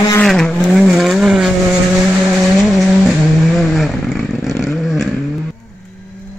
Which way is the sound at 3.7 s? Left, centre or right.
Centre.